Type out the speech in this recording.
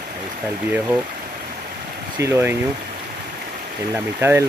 Ahí está el viejo siloeño en la mitad del